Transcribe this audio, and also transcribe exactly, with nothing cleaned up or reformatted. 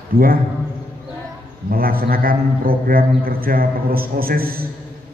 Dua, melaksanakan program kerja pengurus OSIS.